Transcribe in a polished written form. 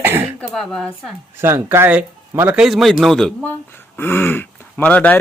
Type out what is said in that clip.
Link बाबा सांग. सांग काय, मला काहीच माहित नव्हतं. मग? मला डायरेक्ट.